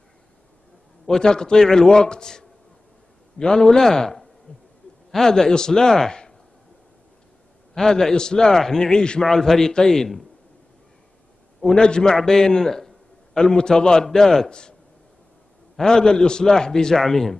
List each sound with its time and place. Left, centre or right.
1.0 s a man's voice: centre
4.5 s owl: left
5.1 s a man's voice: centre
7.7 s a man's voice: centre
9.2 s a man's voice: centre
11.6 s a man's voice: centre
12.2 s a sound: centre
13.4 s a man's voice: centre
15.8 s a man's voice: centre